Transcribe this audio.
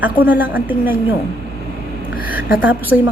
Ako na lang ang tingnan nyo. Natapos na yung